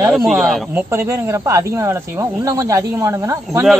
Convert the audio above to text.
30 பேருங்கிறப்ப அதிகமாக வேலை செய்வோம். இன்னும் கொஞ்சம் அதிகமானதுன்னா கொஞ்சம்.